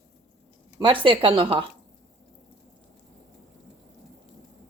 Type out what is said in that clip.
Бачите, яка нога.